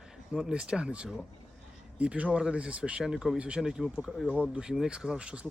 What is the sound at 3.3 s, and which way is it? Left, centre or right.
Speech, centre.